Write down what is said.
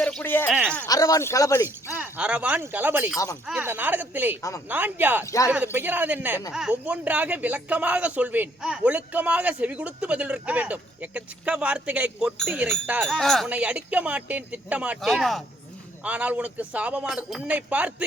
கூடிய அரவான் களபலி. அரவான் களபலி. ஆமாங்க. இந்த நாடகத்திலே ஆமாங்க. நான் யார், யார்? எனது பெயரானது என்ன, ஒவ்வொன்றாக விளக்கமாக சொல்வேன். ஒழுக்கமாக செவி கொடுத்து பதில் இருக்க வேண்டும். எக்கச்சக்க வார்த்தைகளை கொட்டி இறைத்தால் உன்னை அடிக்க மாட்டேன், திட்ட மாட்டேன். ஆனால் உனக்கு சாபமான உன்னை பார்த்து.